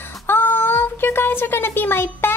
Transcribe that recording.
Oh, you guys are gonna be my